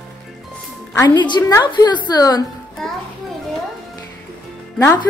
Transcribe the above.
Anneciğim ne yapıyorsun? Ne yapıyorum? Ne yapıyorsun?